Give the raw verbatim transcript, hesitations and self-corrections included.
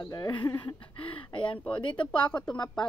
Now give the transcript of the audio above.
Ayan po. Dito po ako tumapat.